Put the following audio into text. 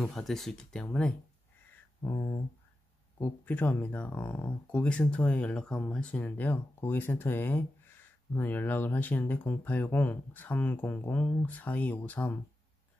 받을 수 있기 때문에 꼭 필요합니다. 고객센터에 연락하면 할 수 있는데요. 고객센터에 우선 연락을 하시는데 080-300-4253.